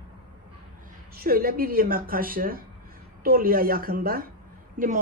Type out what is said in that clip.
Şöyle bir yemek kaşığı doluya yakında limon.